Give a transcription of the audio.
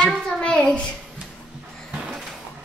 Some eggs.